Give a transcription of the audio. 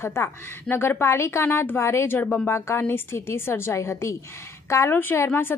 થતા નગરપાલિકાના દ્વારે જળબંબાકારની સ્થિતિ સર્જાઈ હતી. કાલોલ શહેરમાં.